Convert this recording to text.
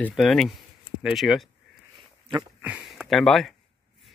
Is burning. There she goes. Yep. Stand by.